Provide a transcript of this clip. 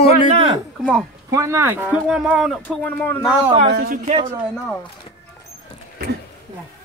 0.9. Come on. 0.9. Put one more on the 9.5 since you catch it. No.